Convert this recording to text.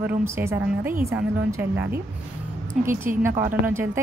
Rooms చేశారని కదా, ఈ సందులోంచి వెళ్ళాలి. ఇంక ఈ చిన్న కార్నర్లోంచి వెళ్తే.